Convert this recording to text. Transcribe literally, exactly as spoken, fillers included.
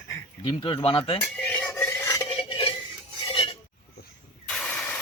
ডিম টোস্ট বানাতে।